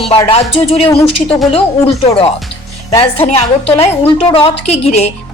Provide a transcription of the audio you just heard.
সোমবার রাজ্য জুড়ে অনুষ্ঠিত হলো উল্টো রথ। রাজধানী আগরতলায় উল্টো রথকে ঘিরে।